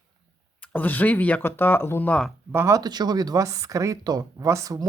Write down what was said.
Лживі, як ота луна. Багато чого від вас скрито. Вас.